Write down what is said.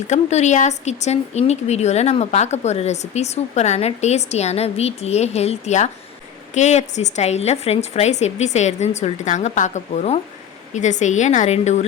Welcome to Riyas kitchen. இன்றைக்கி வீடியோவில் நம்ம பார்க்க போகிற ரெசிபி சூப்பரான டேஸ்டியான வீட்லேயே ஹெல்த்தியாக KFC ஸ்டைலில் ஃப்ரெஞ்ச் ஃப்ரைஸ் எப்படி செய்கிறதுன்னு சொல்லிட்டு தாங்க பார்க்க போகிறோம். இதை செய்ய நான் 2.